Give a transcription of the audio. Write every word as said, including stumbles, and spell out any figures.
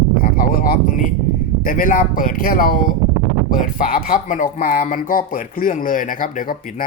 power off ตรงนี้ แต่เวลาเปิดแค่เราเปิดฝาพับมันออกมา มันก็เปิดเครื่องเลยนะครับ เดี๋ยวก็ปิดหน้า